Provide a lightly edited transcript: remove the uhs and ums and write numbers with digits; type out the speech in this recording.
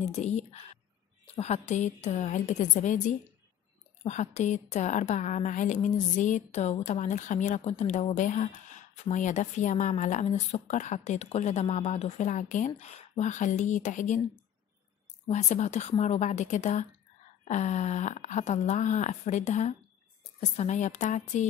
الدقيق، وحطيت علبة الزبادي، وحطيت 4 معالق من الزيت، وطبعا الخميرة كنت مدوباها في مية دافية مع معلقة من السكر. حطيت كل ده مع بعضه في العجان وهخليه يتعجن وهسيبها تخمر، وبعد كده هطلعها افردها في الصينية بتاعتي.